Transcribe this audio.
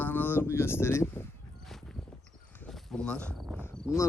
Lahanalarımı göstereyim. Bunlar. Bunlar.